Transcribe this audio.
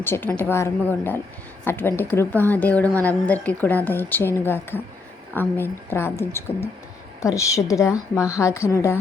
వారముగా ఉండాలి. అటువంటి కృప దేవుడు మనందరికీ కూడా దయచేయునుగాక. ఆమేన్. ప్రార్థించుకుందాం. పరిశుద్ధుడా, మహాఘనుడా.